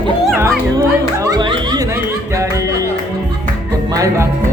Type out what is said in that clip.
เก็บขังเอาไว้ในใจ กฎหมายบาง